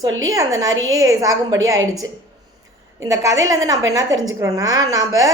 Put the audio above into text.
சொல்லி அந்த நரியே சாகும்படி ஆயிடுச்சு. இந்த கதையிலேருந்து நம்ம என்ன தெரிஞ்சுக்கிறோன்னா, நாம்.